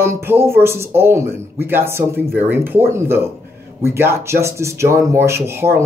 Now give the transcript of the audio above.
Poe versus Ullman, we got something very important, though. We got Justice John Marshall Harlan.